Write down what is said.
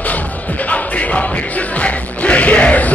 I see my bitches XP.